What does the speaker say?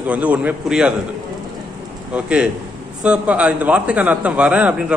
வந்து ஒண்ணுமே புரியாதது. Okay, so இப்போ இந்த வார்த்தைக்கான அர்த்தம் வரேன் அப்படின்ற.